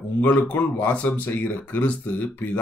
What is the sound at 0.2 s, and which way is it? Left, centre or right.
Speech, left.